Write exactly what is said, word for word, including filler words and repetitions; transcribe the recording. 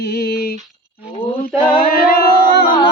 ઉતર.